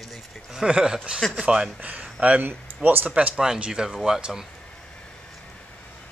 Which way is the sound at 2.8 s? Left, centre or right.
Right.